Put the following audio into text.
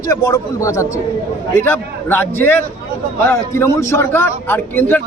বড় ফুল বাঁচাচ্ছে। এটা রাজ্যের তৃণমূল সরকার আর কেন্দ্রের।